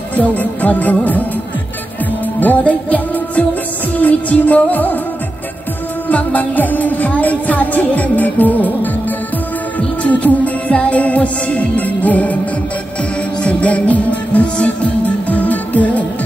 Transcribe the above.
又团我，我的眼中是寂寞，茫茫人海擦肩过，你就住在我心窝，虽然你不是第一个。